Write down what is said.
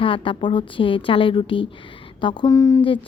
তারপর হচ্ছে চালের রুটি। তখন যে।